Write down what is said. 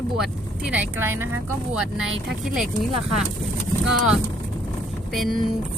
บวชที่ไหนไกลนะคะ ก็บวชในท่าขี้เหล็กนี้แหละค่ะ ก็ เป็น